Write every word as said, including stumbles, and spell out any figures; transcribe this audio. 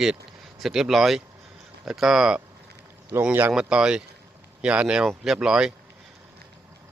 ตเสร็จเรียบร้อย แล้วก็ ลงยางมะตอย ยาแนวเรียบร้อย